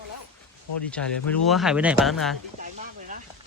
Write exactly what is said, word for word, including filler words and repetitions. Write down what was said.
โอ้ดีใจเลยไม่รู้ว่าหายไปไหนมาตั้งนาน ดีใจมากเลยนะ